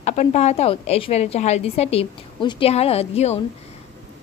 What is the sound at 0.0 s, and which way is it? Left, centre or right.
A woman's voice, left.